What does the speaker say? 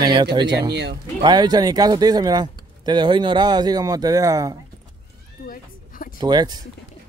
Miedo esta bicha. Miedo. Vaya, bicha, ni caso te hizo, mira. Te dejó ignorada así como te deja tu ex. Tu ex.